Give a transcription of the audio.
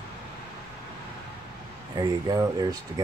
There you go. There's the